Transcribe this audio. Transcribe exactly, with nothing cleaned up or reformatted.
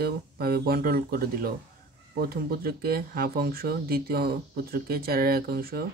ভাবে বন্টন করে দিল। প্রথম পুত্রকে হাফ অংশ, দ্বিতীয় পুত্রকে চারের এক অংশ।